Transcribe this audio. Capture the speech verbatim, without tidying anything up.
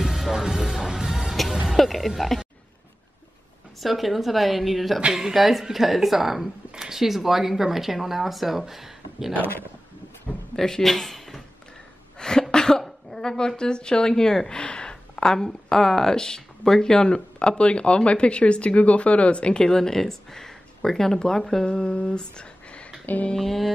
Okay, bye. So Caitlin said I needed to update you guys because um she's vlogging for my channel now, so you know, there she is. We're both just chilling here. I'm uh working on uploading all of my pictures to Google Photos, and Caitlin is working on a blog post. And